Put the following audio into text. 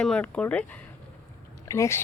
ಮಾಡಿಕೊಡ್ರಿ. ನೆಕ್ಸ್ಟ್.